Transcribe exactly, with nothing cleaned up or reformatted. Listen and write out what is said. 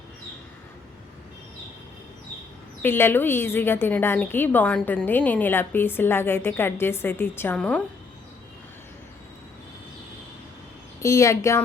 పిల్లలు ఈజీగా తినడానికి బాగుంటుంది. నేను ఇలా పీసులాగా అయితే కట్ చేసి అయితే ఇచ్చాము. ఈ ఎగ్.